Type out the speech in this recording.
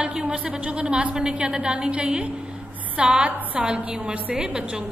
की उम्र से बच्चों को नमाज पढ़ने की आदत डालनी चाहिए? 7 साल की उम्र से बच्चों।